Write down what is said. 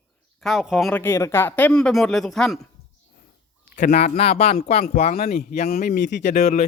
ข้าวของระเกะระกะเต็มไปหมดเลยทุกท่าน ขนาดหน้าบ้านกว้างขวางนะนี่ ยังไม่มีที่จะเดินเลย